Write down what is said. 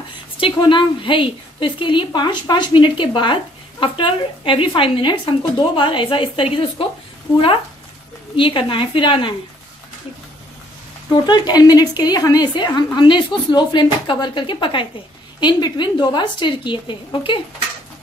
Stick होना है ही, तो इसके लिए 5-5 मिनट के बाद after every 5 minutes हमको 2 बार ऐसा इस तरीके से उसको पूरा ये करना है, फिराना है। टोटल 10 मिनट्स के लिए हमें इसे हमने इसको स्लो फ्लेम पे कवर करके पकाए थे, इन बिटवीन 2 बार स्टिर किए थे। ओके।